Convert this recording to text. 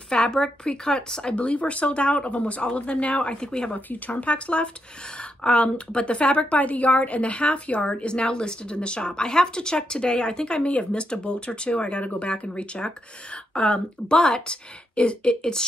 Fabric precuts, I believe we're sold out of almost all of them now. I think we have a few charm packs left. But the fabric by the yard and the half yard is now listed in the shop. I have to check today. I think I may have missed a bolt or two. I got to go back and recheck. But it's